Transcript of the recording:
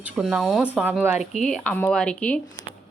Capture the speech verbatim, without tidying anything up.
ఇచ్చుకుందాము స్వామివారికి, అమ్మవారికి.